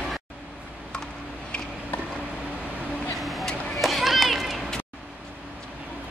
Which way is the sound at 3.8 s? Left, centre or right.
Centre.